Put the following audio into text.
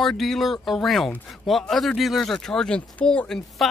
dealer around. While other dealers are charging $4,000 and